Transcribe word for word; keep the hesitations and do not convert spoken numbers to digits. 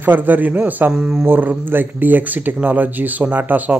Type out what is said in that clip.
Further, you know, some more like D X C technology, Sonata software.